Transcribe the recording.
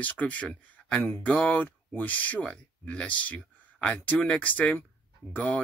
Description, and God will surely bless you. Until next time, God.